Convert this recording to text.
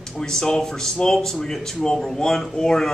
We solve for slope, so we get 2 over 1, or in